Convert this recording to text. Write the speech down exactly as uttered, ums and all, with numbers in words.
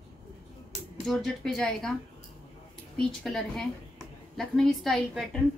Georgette पे जाएगा, peach colour है, लखनवी स्टाइल पैटर्न।